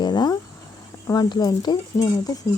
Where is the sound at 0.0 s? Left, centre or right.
Centre.